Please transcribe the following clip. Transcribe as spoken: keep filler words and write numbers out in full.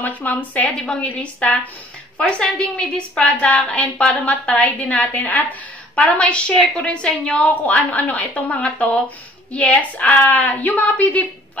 Much, Ma'am Sed Evangelista, for sending me this product and para matry din natin at para ma-share ko rin sa inyo kung ano-ano itong mga to. Yes, uh, yung mga P D